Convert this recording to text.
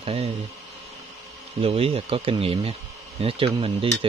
Phải lưu ý là có kinh nghiệm nha. Nói chung mình đi từ.